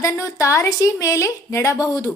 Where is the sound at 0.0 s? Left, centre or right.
Left.